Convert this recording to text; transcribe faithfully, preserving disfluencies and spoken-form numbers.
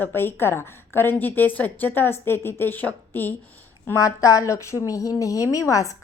साफसफाई करा, कारण जिथे स्वच्छता असते तिथे शक्ती माता लक्ष्मी ही नेहमी वास.